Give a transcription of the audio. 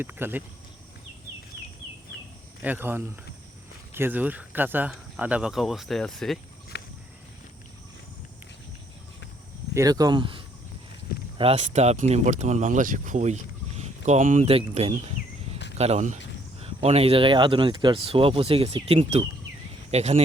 শীতকালে। এখন খেজুর কাঁচা আধা পাকা অবস্থায় আছে। এরকম রাস্তা আপনি বর্তমান বাংলাদেশে খুবই কম দেখবেন, কারণ অনেক জায়গায় আধুনিকতার ছোঁয়া পৌঁছে গেছে, কিন্তু এখানে।